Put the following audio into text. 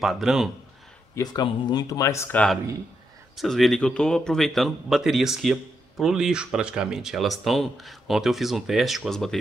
Padrão, ia ficar muito mais caro. E vocês verem ali que eu estou aproveitando baterias que ia pro lixo praticamente. Elas estão. Ontem eu fiz um teste com as baterias.